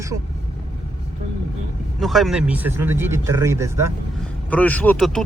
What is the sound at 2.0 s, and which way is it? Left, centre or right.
Speech, centre.